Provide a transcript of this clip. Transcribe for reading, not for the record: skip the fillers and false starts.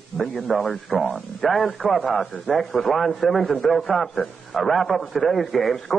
Billion strong. Giants Clubhouse is next with Lon Simmons and Bill Thompson. A wrap-up of today's game. Score.